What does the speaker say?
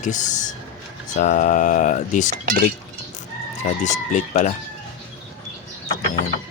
Sa disc brake, sa disc plate pala. Ayan.